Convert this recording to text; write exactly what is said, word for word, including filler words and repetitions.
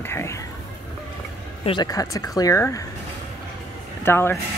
Okay. There's a cut to clear, dollar.